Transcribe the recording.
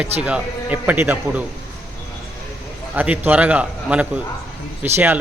ఎప్పటిదప్పుడు అతి త్వరగా మనకు విషయాలు.